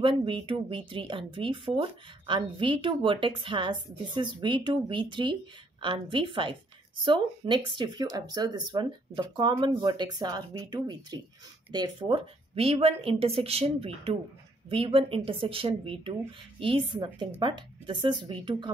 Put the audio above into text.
V2, V3 and V4, and V2 vertex has, this is V2, V3 and V5. So next, if you observe this one, the common vertex are V2, V3. Therefore, V1 intersection V2, V1 intersection V2 is nothing but this is V2,